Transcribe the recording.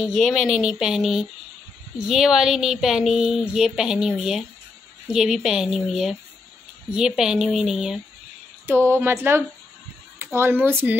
ये मैंने नहीं पहनी, ये वाली नहीं पहनी, ये पहनी हुई है, ये भी पहनी हुई है, ये पहनी हुई नहीं है। तो मतलब ऑलमोस्ट।